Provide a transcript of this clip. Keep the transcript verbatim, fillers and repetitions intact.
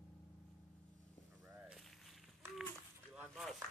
All right. Elon Musk.